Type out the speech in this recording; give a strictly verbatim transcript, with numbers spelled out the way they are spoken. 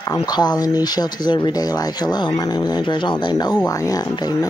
I'm calling these shelters every day like, hello, my name is Andrea Jones. They know who I am. They know.